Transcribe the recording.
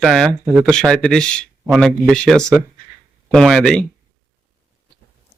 যেহেতু 37 অনেক বেশি আছে, কমায় দেই।